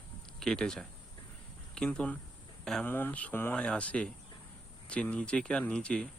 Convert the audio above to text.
কেটে যায়। কিন্তু এমন সময় আসে যে নিজেকে আর নিজে।